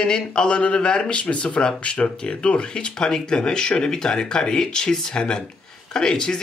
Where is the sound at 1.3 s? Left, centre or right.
Left.